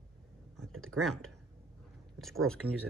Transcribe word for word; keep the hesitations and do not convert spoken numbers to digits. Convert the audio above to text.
onto the ground. And squirrels can use it.